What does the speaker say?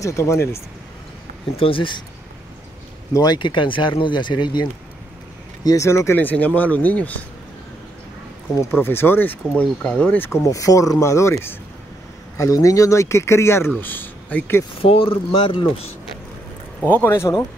Se toman el esto. Entonces, no hay que cansarnos de hacer el bien. Y eso es lo que le enseñamos a los niños, como profesores, como educadores, como formadores. A los niños no hay que criarlos, hay que formarlos. Ojo con eso, ¿no?